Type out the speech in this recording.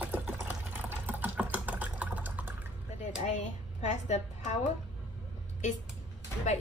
That I press the power, it's by.